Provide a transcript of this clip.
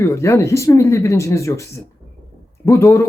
Yani hiç mi milli bilinciniz yok sizin? Bu doğru.